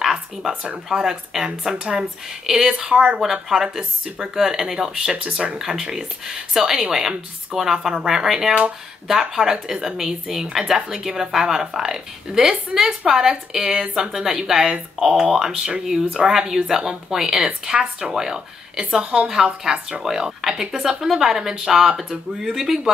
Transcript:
Asking about certain products, and sometimes it is hard when a product is super good and they don't ship to certain countries. So anyway, I'm just going off on a rant right now. That product is amazing. I definitely give it a 5 out of 5. This next product is something that you guys all, I'm sure, use or have used at one point, and it's castor oil. It's a home health castor oil. I picked this up from the Vitamin Shoppe. It's a really big